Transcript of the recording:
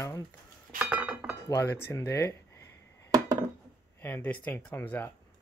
While it's in there, and this thing comes out.